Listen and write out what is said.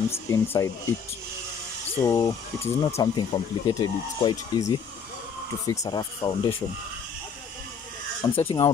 Inside it. So it is not something complicated, it's quite easy to fix a raft foundation. On setting out.